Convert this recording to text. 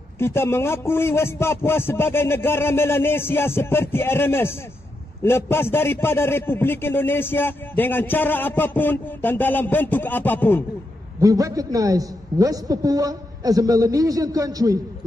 Kita mengakui West Papua sebagai negara Melanesia seperti RMS, lepas daripada Republik Indonesia dengan cara apapun dan dalam bentuk apapun. We recognize West Papua as a Melanesian country.